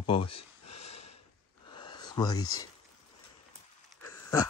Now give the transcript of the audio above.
Попалась. Смотрите. Ха.